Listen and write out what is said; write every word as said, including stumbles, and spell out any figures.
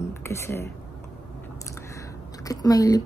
Kasi, look at my lip.